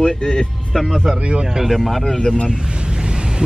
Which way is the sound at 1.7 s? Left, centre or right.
Centre.